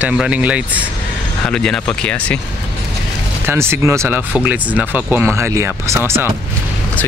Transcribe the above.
Time running lights, halogen hapa kiasi, turn signals, alafu fog lights zinafaa kuwa mahali hapa, sawa sawa. So.